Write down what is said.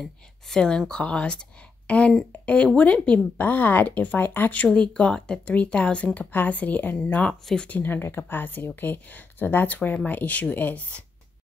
Filling cost. And it wouldn't be bad if I actually got the 3,000 capacity and not 1,500 capacity, okay? So that's where my issue is.